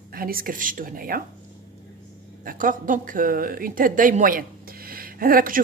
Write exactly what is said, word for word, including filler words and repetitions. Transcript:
هاني سكرفشتو هنايا، d'accord. Donc une tête d'ail moyenne. هنا راك تشوف.